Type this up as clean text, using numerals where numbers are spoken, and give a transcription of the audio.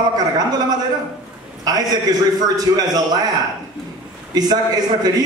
Cargando la madera. Isaac is referred to as a lad. Isaac es referido.